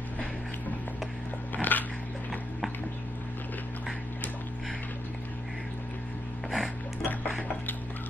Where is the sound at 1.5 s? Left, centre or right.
Left.